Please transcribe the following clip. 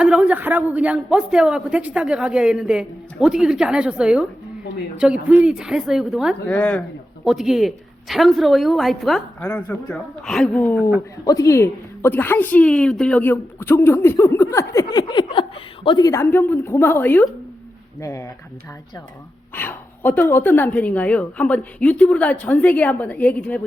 마누라 혼자 가라고 그냥 버스 태워갖고 택시 타게 가게 했는데 어떻게 그렇게 안 하셨어요? 저기 부인이 잘했어요 그동안? 네. 어떻게 자랑스러워요 와이프가? 자랑스럽죠. 아이고 어떻게 한씨들 여기 종종들이 온 것 같아. 어떻게 남편분 고마워요? 네, 감사하죠. 아유, 어떤 남편인가요? 한번 유튜브로 다 전 세계에 한번 얘기 좀 해보세요.